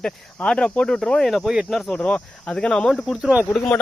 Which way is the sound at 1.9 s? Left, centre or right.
Left.